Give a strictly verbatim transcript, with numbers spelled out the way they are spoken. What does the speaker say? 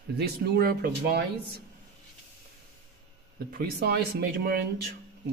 This ruler provides the precise measurement.